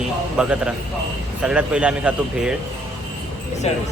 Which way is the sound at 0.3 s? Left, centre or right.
Centre.